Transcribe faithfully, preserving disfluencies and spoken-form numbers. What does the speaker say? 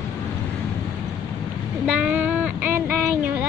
Da and I.